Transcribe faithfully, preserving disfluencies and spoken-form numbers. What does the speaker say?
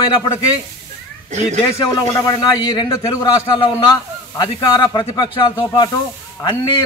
అయినప్పటికీ ఈ దేశంలో ఉండబడిన ఈ రెండు తెలుగు రాష్ట్రాల్లో ఉన్న అధికార ప్రతిపక్షాలతో పాటు అన్ని.